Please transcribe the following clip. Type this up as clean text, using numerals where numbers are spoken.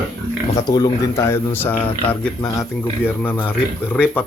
Makatulong din tayo dun sa target ng ating gobyerno na.